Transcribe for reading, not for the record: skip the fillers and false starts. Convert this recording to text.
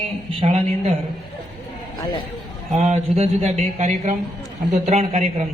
શાળાની અંદર જુદા જુદા બે કાર્યક્રમ, આમ તો ત્રણ કાર્યક્રમ.